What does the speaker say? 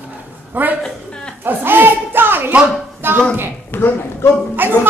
Kom mit. Alsjeblieft. Hey, betale, jao. Kom, dank je. Kom, kom. En